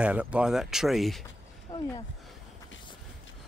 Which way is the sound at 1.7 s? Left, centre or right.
Centre.